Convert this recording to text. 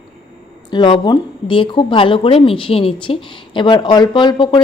লবণ দিয়ে খুব ভালো করে মিশিয়ে নিচ্ছি। এবার অল্প অল্প করে।